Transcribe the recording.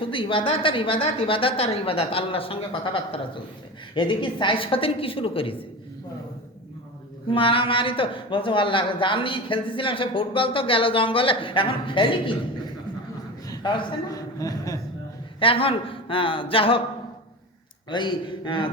শুধু ইবাদাত আর ইবাদাত, ইবাদাত আর ইবাদাত, আল্লাহর সঙ্গে কথাবার্তা চলছে। এদিকে চাই সতেন কি শুরু করেছে, মারামারি। তো বলছে আল্লাহ যা নিয়ে খেলতেছিলাম সে ফুটবল তো গেল জঙ্গলে, এখন খেলি কি পারছে না। এখন যা হোক ওই।